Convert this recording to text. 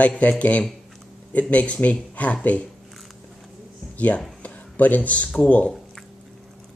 Like that game. It makes me happy. Yeah. But in school,